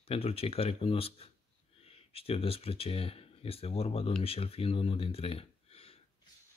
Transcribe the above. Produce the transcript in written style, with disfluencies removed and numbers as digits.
Pentru cei care cunosc, știu despre ce este vorba, Don Michel fiind unul dintre